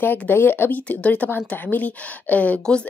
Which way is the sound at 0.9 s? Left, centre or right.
Left.